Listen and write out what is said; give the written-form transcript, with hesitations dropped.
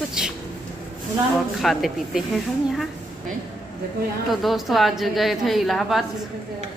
कुछ और खाते पीते हैं हम यहाँ। तो दोस्तों आज गए थे इलाहाबाद।